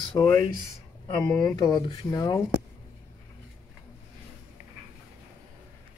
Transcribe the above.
Lençóis, a manta lá do final.